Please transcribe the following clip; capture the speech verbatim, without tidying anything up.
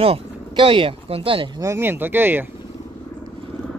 No, ¿qué había? Contale, no miento, ¿qué había?